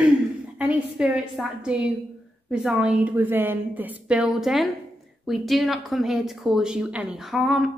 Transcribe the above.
Any spirits that do reside within this building, we do not come here to cause you any harm.